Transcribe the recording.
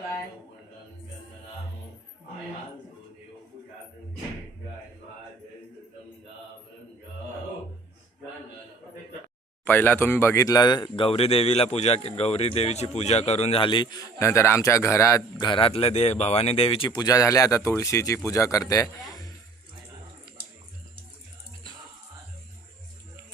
पहिला तुम्ही बघितलं गौरी देवीची पूजा करून झाली. नंतर आमच्या घरातले भवानी देवीची पूजा झाली. आता तुळशीची पूजा करते.